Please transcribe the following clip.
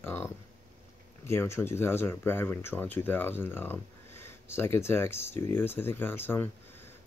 Gamertron 2000 or Bradwin Tron 2000. Secatech Studios, I think, found some.